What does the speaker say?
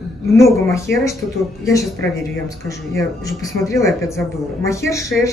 Много мохера, что-то... Я сейчас проверю, я вам скажу. Я уже посмотрела и опять забыла. Мохер,